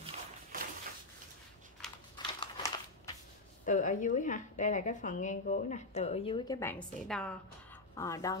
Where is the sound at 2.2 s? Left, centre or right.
Centre.